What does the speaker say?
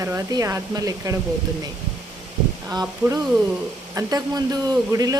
తర్వాత ఈ ఆత్మలు ఎక్కడ పోతున్నాయి? అప్పుడు అంతకుముందు గుడిలో.